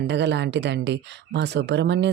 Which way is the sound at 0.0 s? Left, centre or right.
Right.